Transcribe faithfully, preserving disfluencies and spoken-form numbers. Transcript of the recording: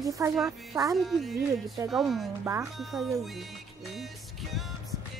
De fazer uma farm de village, pegar um barco e fazer o village.